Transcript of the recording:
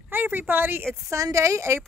Hi everybody, it's Sunday, April